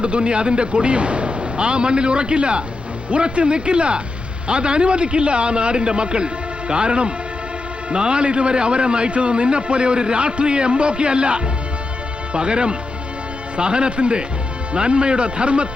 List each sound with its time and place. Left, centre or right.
0.0 s a man's voice: right